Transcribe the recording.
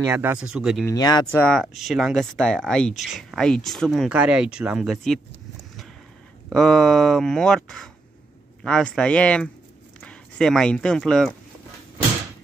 I-a dat să sugă dimineața și l-am găsit aici, sub mâncare, aici l-am găsit. Mort, asta e, se mai întâmplă.